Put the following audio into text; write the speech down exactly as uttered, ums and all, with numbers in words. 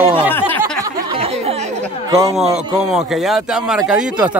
Como, como que ya está marcadito hasta.